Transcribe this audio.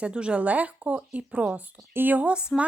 Дуже легко і просто. І його смак.